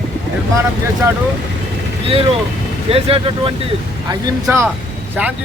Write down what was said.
నిర్మాణం చేశాడు. వీరు చేసేటటువంటి అహింస, శాంతి.